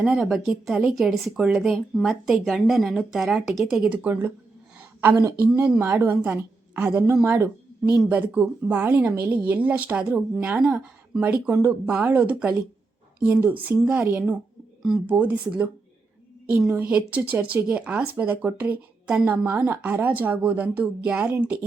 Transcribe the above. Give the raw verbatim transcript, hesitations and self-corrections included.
ಜನರ ಬಗ್ಗೆ ತಲೆ ಕೆಡಿಸಿಕೊಳ್ಳದೆ ಮತ್ತೆ ಗಂಡನನ್ನು ತರಾಟೆಗೆ ತೆಗೆದುಕೊಂಡ್ಳು. ಅವನು ಇನ್ನೊಂದು ಮಾಡು ಅಂತಾನೆ, ಅದನ್ನು ಮಾಡು. ನೀನು ಬದುಕು ಬಾಳಿನ ಮೇಲೆ ಎಲ್ಲಷ್ಟಾದರೂ ಜ್ಞಾನ ಮಡಿಕೊಂಡು ಬಾಳೋದು ಕಲಿ ಎಂದು ಸಿಂಗಾರಿಯನ್ನು ಬೋಧಿಸಿದ್ಲು. ಇನ್ನು ಹೆಚ್ಚು ಚರ್ಚೆಗೆ ಆಸ್ಪದ ಕೊಟ್ಟರೆ ತನ್ನ ಮಾನ ಹರಾಜಾಗೋದಂತೂ ಗ್ಯಾರಂಟಿ.